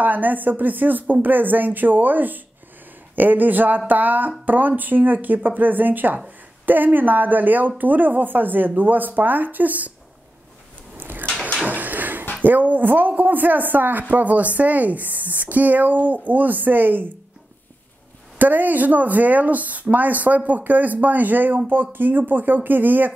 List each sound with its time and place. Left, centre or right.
0.0 s speech: right
11.0 s a sound: right
12.4 s speech: right
18.4 s speech: right